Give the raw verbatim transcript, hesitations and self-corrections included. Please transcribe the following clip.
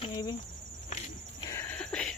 Maybe.